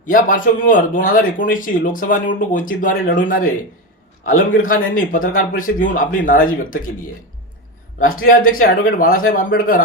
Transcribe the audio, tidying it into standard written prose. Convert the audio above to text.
या पार्श्वभूमीवर 2019ची लोकसभा निवडणूक वंचितद्वारे लढवणारे आलमगीर खान यांनी पत्रकार परिषद घेऊन आपली नाराजी व्यक्त केली आहे. राष्ट्रीय अध्यक्ष ॲडव्होकेट बाळासाहेब आंबेडकर.